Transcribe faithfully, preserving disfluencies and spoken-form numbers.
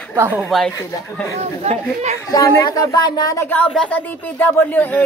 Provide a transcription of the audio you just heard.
Pahuway sila. Sana sa bana, nag-aobra sa D P W.